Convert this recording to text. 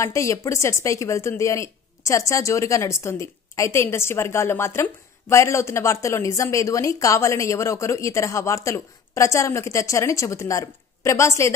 అంటే ఎప్పుడు సెట్స్ పైకి వెళ్తుంది అని చర్చ జోరుగా నడుస్తుంది. అయితే ఇండస్ట్రీ వర్గాల్లో మాత్రం వైరల్ అవుతున్న వార్తల్లో నిజం లేదు అని, కావాలని ఎవరో ఒకరు ఈ తరహా వార్తలు ప్రచారంలోకి తెచ్చారని చెబుతున్నారు. ప్రభాస్ లేదా